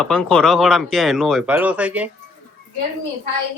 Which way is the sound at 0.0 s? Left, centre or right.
Centre.